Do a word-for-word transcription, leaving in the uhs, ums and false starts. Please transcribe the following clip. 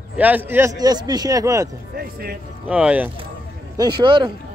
E, a, e, esse, e esse bichinho é quanto? seiscentos. Olha. Tem choro?